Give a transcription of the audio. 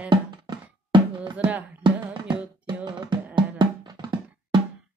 Yuzrah lam yut yo bera.